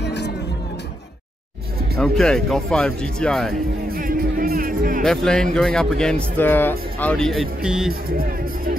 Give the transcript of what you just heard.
Okay, Golf 5 GTI. Left lane going up against Audi 8P.